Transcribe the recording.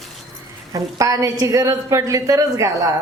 आणि पाण्याची गरज पडली तरच घाला.